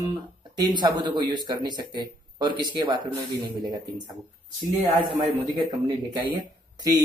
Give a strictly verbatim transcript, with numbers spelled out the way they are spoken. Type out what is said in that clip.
तीन साबुनों को यूज कर नहीं सकते और किसी के बाथरूम में भी नहीं मिलेगा तीन साबुन, इसलिए आज हमारी मोदी केयर कंपनी लेकर आई है थ्री।